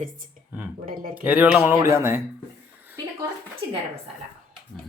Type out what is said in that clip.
ഇവിടെ എല്ലാവർക്കും എരിവുള്ള മുളക് പൊടിയാന്നേ. പിന്നെ കുറച്ച് ഗരം മസാല.